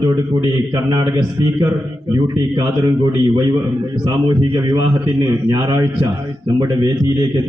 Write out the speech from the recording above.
കൂടി Karnataka speaker UT ഖാദറും കൂടി സാമൂഹിക വിവാഹത്തിന് ഞായറാഴ്ച നമ്മുടെ വേദിയിലേക്ക്.